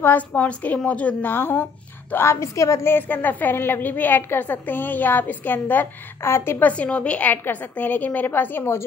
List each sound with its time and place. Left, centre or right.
0.0 s a woman's voice: left
1.3 s a woman's voice: left
2.9 s a woman's voice: left
6.2 s a woman's voice: left
6.6 s a woman's voice: centre